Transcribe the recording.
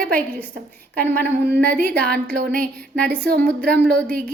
పైకి చూస్తాం. కానీ మనం ఉన్నది దాంట్లోనే. నడి సముద్రంలో దిగి.